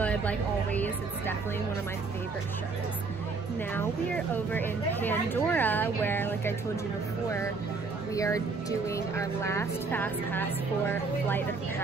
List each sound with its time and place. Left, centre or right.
0.0 s a woman's voice: centre
4.5 s speech: centre
8.1 s a woman's voice: centre